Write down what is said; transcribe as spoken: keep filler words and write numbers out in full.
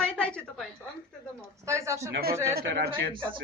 Pamiętajcie to państwo, on chce do mostu. Staj zawsze mówi, że No bo to jestem teraz Ukrainka.